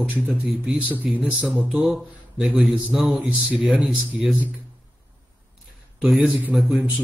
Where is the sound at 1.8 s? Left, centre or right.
Centre.